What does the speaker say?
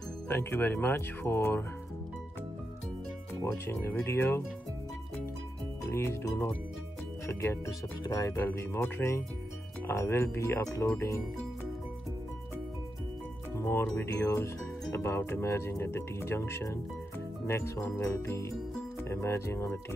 Thank you very much for watching the video. Please do not forget to subscribe Alvee Motoring. I will be uploading more videos about emerging at the T-junction. Next one will be emerging on the T